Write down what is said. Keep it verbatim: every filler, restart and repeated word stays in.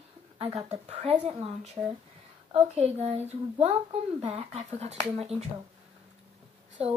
I got the present launcher. Okay guys, welcome back. I forgot to do my intro. So.